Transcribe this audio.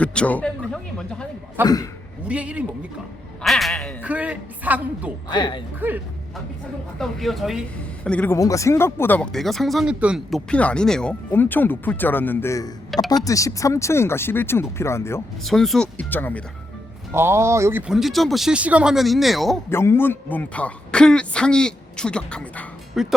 그쵸. 때문에 형이 먼저 하는 게 맞아. 사부님, 우리의 이름이 뭡니까? 아니. 클상도. 아니. 클. 장비 착용 갔다 올게요 저희. 아니 그리고 뭔가 생각보다 막 내가 상상했던 높이는 아니네요. 엄청 높을 줄 알았는데 아파트 13층인가 11층 높이라는데요. 선수 입장합니다. 아, 여기 번지점프 실시간 화면이 있네요. 명문 문파 클상이 출격합니다. 일단.